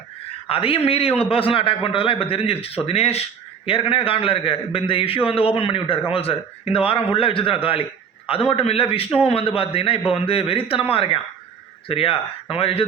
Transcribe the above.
அதையும் மீறி இவங்க பர்சனலாக அட்டாக் பண்ணுறதெல்லாம் இப்போ தெரிஞ்சிருச்சு. ஸோ தினேஷ் ஏற்கனவே காண்டில் இருக்கார். இப்போ இந்த இஷ்யூ வந்து ஓப்பன் பண்ணி விட்டார் கமல் சார். இந்த வாரம் ஃபுல்லாக விசித்ரா காலி. அது மட்டும் இல்லை, விஷ்ணுவும் வந்து பார்த்தீங்கன்னா இப்போ வந்து வெறித்தனமாக இருக்கான். சரியா? இந்த மாதிரி.